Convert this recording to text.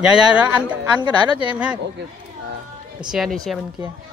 Dạ, anh cứ để đó cho em ha. Xe đi xe bên kia.